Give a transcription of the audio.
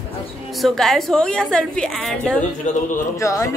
So guys हो गया selfie and.